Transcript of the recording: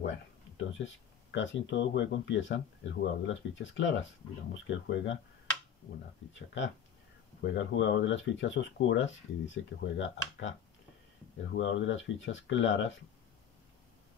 Bueno, entonces casi en todo juego empiezan el jugador de las fichas claras. Digamos que él juega una ficha acá. Juega el jugador de las fichas oscuras y dice que juega acá. El jugador de las fichas claras.